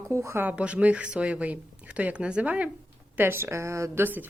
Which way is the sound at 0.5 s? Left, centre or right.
Centre.